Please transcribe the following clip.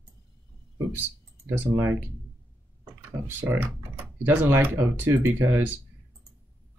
Oops, doesn't like, oh, sorry. It doesn't like 02 because